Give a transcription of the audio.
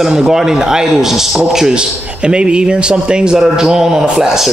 Regarding idols and sculptures, and maybe even some things that are drawn on a flat surface.